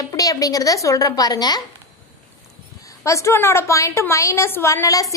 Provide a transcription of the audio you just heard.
எப்படி அப்படிங்கிறத சொல்கிறேன் பாருங்க. ஃபர்ஸ்ட் ஒன்னோட பாயிண்ட் -1ல.